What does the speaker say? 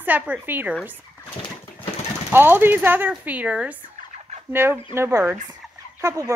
Separate feeders. All these other feeders, no birds, a couple birds.